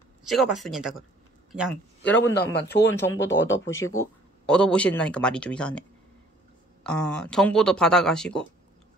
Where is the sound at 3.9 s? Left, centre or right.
Centre.